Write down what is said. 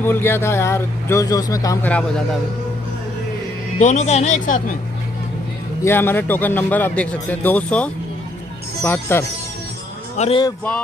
भूल गया था यार, जोश जोश में काम ख़राब हो जाता है। दोनों का है ना एक साथ में। ये हमारा टोकन नंबर आप देख सकते हैं 272। अरे वाह।